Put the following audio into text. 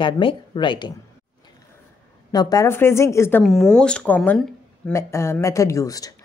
Academic writing. Now, paraphrasing is the most common method used.